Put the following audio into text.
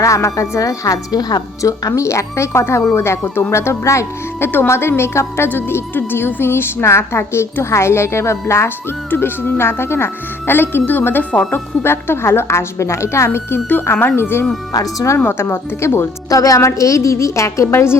আমার কাছে যারা সাজবে ভাবছো, আমি একটাই কথা বলবো, দেখো তোমরা তো ব্রাইড, তাই তোমাদের মেকআপটা যদি একটু ডিউ ফিনিশ না থাকে, একটু হাইলাইটার বা ব্লাশ একটু বেশি না থাকে না, তাহলে কিন্তু তোমাদের ফটো খুব একটা ভালো আসবে না। এটা আমি কিন্তু আমার নিজের পার্সোনাল মতামত থেকে বলছি। তবে আমার এই দিদি একেবারে যে